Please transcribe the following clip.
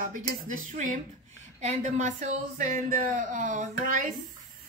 Because the shrimp and the mussels and the rice.